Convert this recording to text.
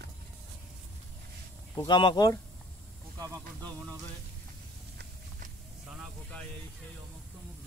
পোকামাকড়, পোকামাকড় দমন হবে, ছানা পোকা, এই সেই অমুক তমুক।